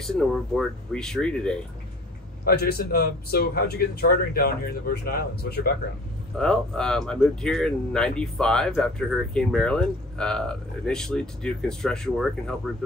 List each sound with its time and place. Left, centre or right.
0.0 s speech: centre
2.4 s speech: left
6.3 s speech: centre